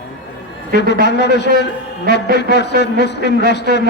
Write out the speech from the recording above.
কিন্তু বাংলাদেশের 90% মুসলিম রাষ্ট্রের।